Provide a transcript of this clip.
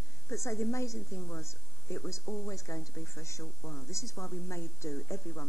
But so the amazing thing was, it was always going to be for a short while. This is why we made do, everyone.